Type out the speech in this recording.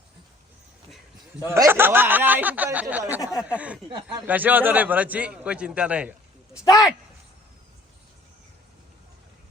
ભાઈ, હવે આરે આઈ કરે છે. કશો વાંધો નહીં ભરતજી, કોઈ ચિંતા નહીં. સ્ટાર્ટ.